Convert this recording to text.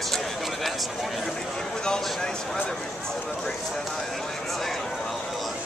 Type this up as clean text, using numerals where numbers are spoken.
Even with all the nice weather, we can still have rates that high. That ain't saying a hell of a lot.